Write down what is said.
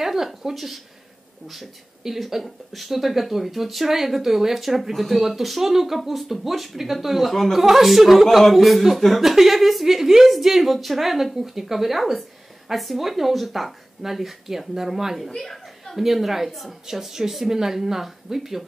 Хочешь кушать или что-то готовить. Вот вчера я готовила, я вчера приготовила тушеную капусту, борщ приготовила, квашеную капусту. Да, я весь день, вот вчера я на кухне ковырялась, а сегодня уже так, налегке, нормально. Мне нравится. Сейчас еще семена льна выпью.